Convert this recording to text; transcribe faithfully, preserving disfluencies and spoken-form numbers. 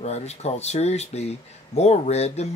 Writers called Sirius B more red than